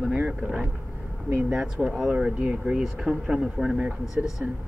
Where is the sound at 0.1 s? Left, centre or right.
Right.